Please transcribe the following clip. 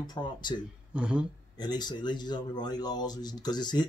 Impromptu. Mm-hmm. And they say, ladies and gentlemen, Ronnie Laws, because it's